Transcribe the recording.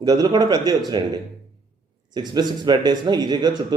గదులు కూడా పెద్దవి వచ్చినాయండి. 6x6 bed వేసినా ఈజీగా చుట్టూ.